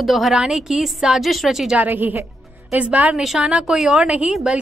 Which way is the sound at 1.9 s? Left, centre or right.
Right.